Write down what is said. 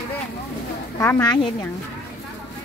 ถามหาเห็ดหยัง